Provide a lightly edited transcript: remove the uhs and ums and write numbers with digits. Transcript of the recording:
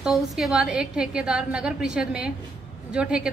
तो उसके बाद एक ठेकेदार नगर परिषद में जो ठेकेदार।